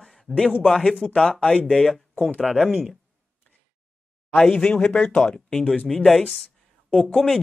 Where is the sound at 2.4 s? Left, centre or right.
Centre.